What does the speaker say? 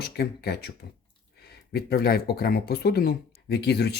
Кетчупу. Відправляю в окрему посудину, в якій зручніше.